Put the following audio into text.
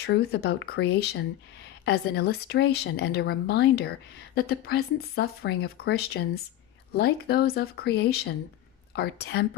Truth about creation as an illustration and a reminder that the present suffering of Christians, like those of creation, are temporary.